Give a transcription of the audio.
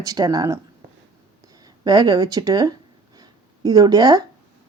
வச்சுட்டேன் நான். வேக வச்சுட்டு இதோடைய.